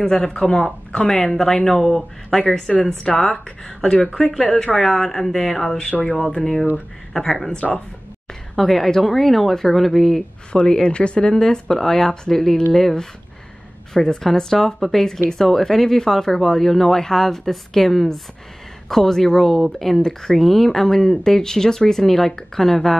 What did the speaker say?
That have come in that I know like are still in stock. I'll do a quick little try on and then I'll show you all the new apartment stuff. Okay, I don't really know if you're going to be fully interested in this, but I absolutely live for this kind of stuff. But basically, so if any of you follow for a while, you'll know I have the Skims cozy robe in the cream, and when she just recently like kind of